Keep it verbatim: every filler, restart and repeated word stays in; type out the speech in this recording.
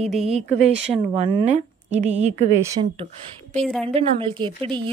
இது ஈக்குவேஷன் ஒன்று, இது ஈக்குவேஷன் டூ. இப்போ இது ரெண்டும் நம்மளுக்கு எப்படி?